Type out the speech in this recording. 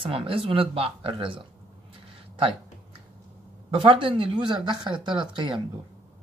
Maximum is ونطبع ال result. طيب، بفرض ان ال user دخل الثلاث قيم دول.